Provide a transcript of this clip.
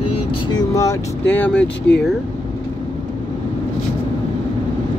Too much damage here.